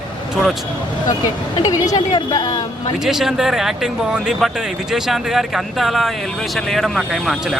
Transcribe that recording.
చూడొచ్చు. ఓకే, అంటే విజయశాంతి గారు విజయశాంతి గారి యాక్టింగ్ బాగుంది. బట్ విజయశాంతి గారికి అంత అలా ఎలివేషన్ వేయడం నాకు ఏం నచ్చలే.